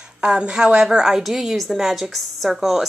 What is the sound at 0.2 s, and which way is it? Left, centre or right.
A woman's voice, centre.